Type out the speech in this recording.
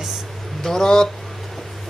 ドロ。